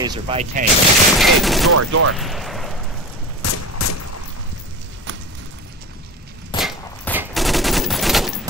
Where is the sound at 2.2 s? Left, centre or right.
Centre.